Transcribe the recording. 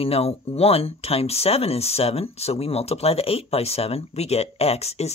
We know 1 times 7 is 7, so we multiply the 8 by 7. We get x is